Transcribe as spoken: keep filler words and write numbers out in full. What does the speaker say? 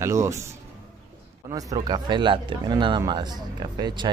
Saludos. Nuestro café latte, miren nada más. Café chai.